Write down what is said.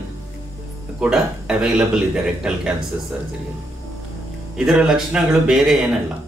ಕೂಡ ಅವೈಲಬಲ್ ಇದೆ rectal cancer ಸರ್ಜರಿಯಲ್ಲಿ. ಇದರ ಲಕ್ಷಣಗಳು ಬೇರೆ ಏನಲ್ಲ.